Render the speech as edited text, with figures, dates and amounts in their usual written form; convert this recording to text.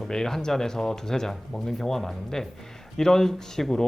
매일 한 잔에서 두세 잔 먹는 경우가 많은데, 이런 식으로.